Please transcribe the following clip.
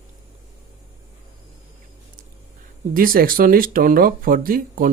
This action is turned off for the